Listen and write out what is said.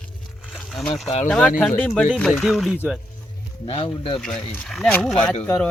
અમાર કાળુભાની તમારે ઠંડી બધી વસ્તુ એટલે બધી ઉડી જાય. ના ઉડે ભાઈ. એટલે હું વાત કરો.